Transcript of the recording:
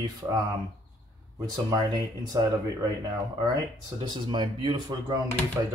With some marinade inside of it right now. All right, so this is my beautiful ground beef I